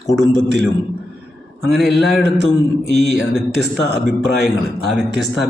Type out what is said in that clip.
കുടുംബത്തിലും അങ്ങനെ എല്ലായിടത്തും ഈ വ്യത്യസ്ത അഭിപ്രായങ്ങൾ, ആ വ്യത്യസ്ത.